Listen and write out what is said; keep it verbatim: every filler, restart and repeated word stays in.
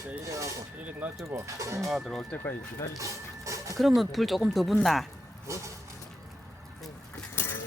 이래갖고 이래 놔두고 아들 올 때까지 기다리지. 그러면 불 조금 더 붙나?